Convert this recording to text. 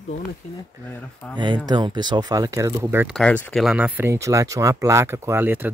Dono aqui, né? A galera fala, né, então, o pessoal fala que era do Roberto Carlos, porque lá na frente lá tinha uma placa com a letra.